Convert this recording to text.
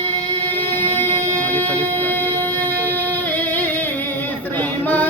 Shriman.